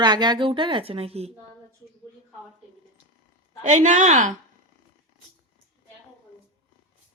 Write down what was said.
আগে আগে উঠে গেছে নাকি? এই না।